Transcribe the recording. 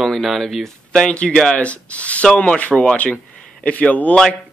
Only 9 of you. Thank you guys so much for watching. If you like